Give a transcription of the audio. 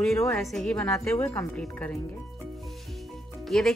पूरी रो ऐसे ही बनाते हुए कंप्लीट करेंगे। ये देखिए।